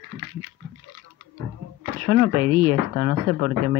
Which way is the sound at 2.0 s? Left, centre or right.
Right.